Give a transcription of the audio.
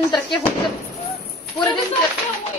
तरक्की पूरे दिन।